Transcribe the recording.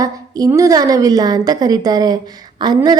ಇನ್ನೂ ದಾನವಿಲ್ಲ ಅಂತ ಕರೀತಾರೆ.